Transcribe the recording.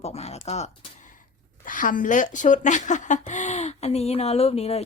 ออกมาแล้วก็ ทำเลอะชุดนะคะ อันนี้เนาะรูปนี้เลย